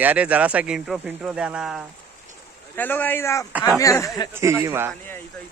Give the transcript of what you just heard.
अरे, जरासा इंट्रो फिंट्रो द्या ना. हॅलो गाईज, आम्ही ती मा.